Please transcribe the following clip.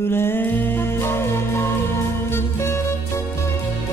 Land.